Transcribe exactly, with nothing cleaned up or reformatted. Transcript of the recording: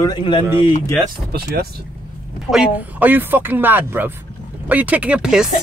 Englendi guest, pas guest. Are you, are you fucking mad, bruv? Are you taking a piss?